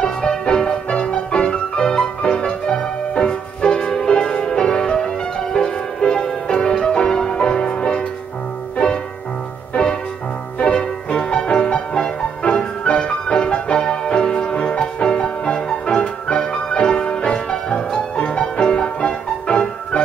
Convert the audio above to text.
(no speech)